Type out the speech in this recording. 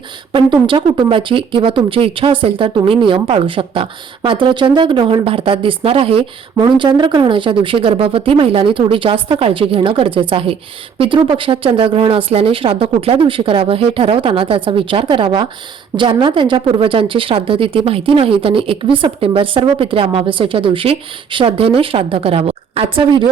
पण तुमच्या कुटुंबाची किंवा तुमची इच्छा असेल तर तुम्ही नियम पाळू शकता. मात्र चंद्रग्रहण भारतात दिसणार आहे, म्हणून चंद्रग्रहणाच्या दिवशी गर्भवती महिलांनी थोडी जास्त काळजी घेणं गरजेचं आहे. पितृपक्षात चंद्रग्रहण असल्याने श्राद्ध कुठल्या दिवशी करावं हे ठरवताना त्याचा विचार करावा. ज्यांना त्यांच्या पूर्वजांची श्राद्ध तिथी माहिती नाही, त्यांनी 21 सप्टेंबर सर्व पितृ अमावस्येच्या दिवशी श्रद्धेने श्राद्ध करावं. आजचा व्हिडिओ.